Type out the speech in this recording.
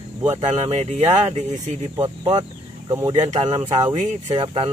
Buat tanah media, diisi di pot-pot, kemudian tanam sawi, siap.